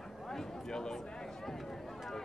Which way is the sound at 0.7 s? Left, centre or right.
Left.